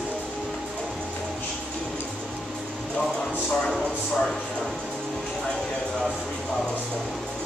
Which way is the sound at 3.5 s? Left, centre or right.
Centre.